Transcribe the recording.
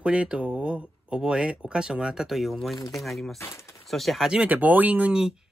コレートを覚え、お菓子をもらったという思い出があります。そして初めてボーリングに。